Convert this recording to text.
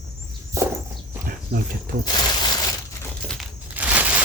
ลองจุดธูป